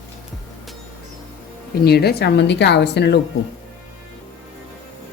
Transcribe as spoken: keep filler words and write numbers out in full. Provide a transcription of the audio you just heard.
പിന്നീട് ചമ്മന്തിക്ക് ആവശ്യത്തിനുള്ള ഉപ്പും.